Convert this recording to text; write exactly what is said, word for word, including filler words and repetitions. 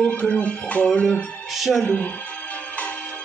Que l'on frôle jaloux.